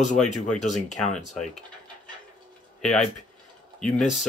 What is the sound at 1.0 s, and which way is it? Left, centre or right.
Speech, left.